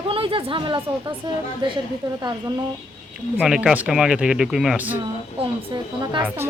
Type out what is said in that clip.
এখন ওই যে ঝামেলা চলতেছে দেশের ভিতরে, তার জন্য। মানে কাজ কাম আগে থেকে একটু কমে আসছে। হ্যাঁ, কমছে কোনো কাজ কাম।